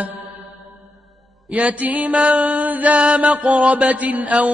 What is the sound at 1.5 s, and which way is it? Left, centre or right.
Mantra, right.